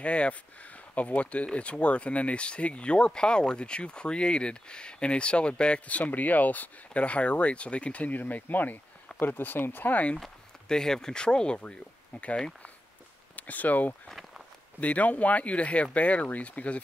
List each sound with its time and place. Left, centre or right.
0.0 s speech: centre
10.1 s speech: centre
13.4 s speech: left
14.0 s walk: centre
14.8 s speech: left